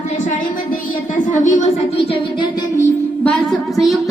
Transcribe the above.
आपल्या शाळेमध्ये इयत्ता सहावी व सातवीच्या विद्यार्थ्यांनी बाल संयुक्त.